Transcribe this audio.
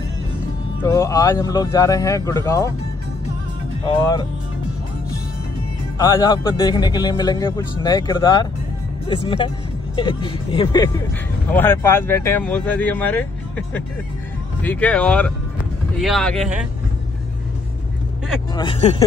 तो आज हम लोग जा रहे हैं गुड़गांव और आज आपको देखने के लिए मिलेंगे कुछ नए किरदार। इसमें हमारे पास बैठे हैं मौसा जी हमारे, ठीक है, और ये आगे हैं।